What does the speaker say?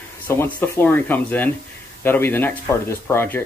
So once the flooring comes in, that'll be the next part of this project.